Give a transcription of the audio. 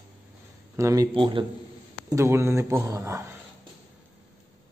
На мій погляд, доволі непогано.